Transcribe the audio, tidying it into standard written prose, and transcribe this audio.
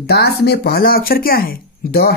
दास में पहला अक्षर क्या है? The.